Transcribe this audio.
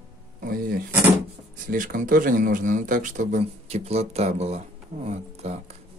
Ой-ой, слишком тоже не нужно, но так, чтобы теплота была. Вот так.